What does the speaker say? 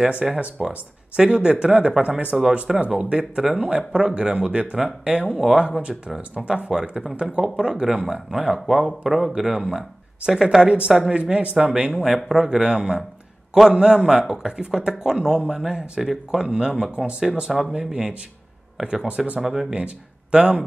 Essa é a resposta. Seria o Detran, Departamento Estadual de Trânsito? Bom, o Detran não é programa, o Detran é um órgão de trânsito. Então está fora. Aqui está perguntando qual programa, não é? Qual programa? Secretaria de Estado do Meio Ambiente também não é programa. CONAMA, aqui ficou até CONOMA, né? Seria CONAMA, Conselho Nacional do Meio Ambiente. Aqui é o Conselho Nacional do Meio Ambiente. Também.